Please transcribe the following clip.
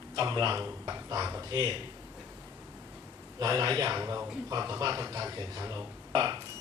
กำลังต่างประเทศ หลาย ๆ อย่างเราความสามารถทางการแข่งขันเรา